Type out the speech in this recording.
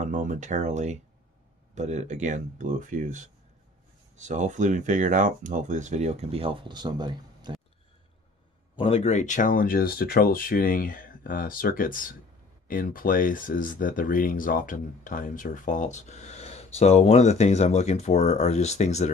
Momentarily, but it again blew a fuse. So hopefully we can figure it out, and hopefully this video can be helpful to somebody. One of the great challenges to troubleshooting circuits in place is that the readings oftentimes are false. So one of the things I'm looking for are just things that